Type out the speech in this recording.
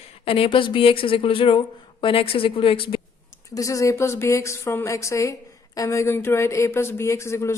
And a plus bx is equal to 0 when x is equal to xb. So this is a plus bx from xa, and we're going to write a plus bx is equal to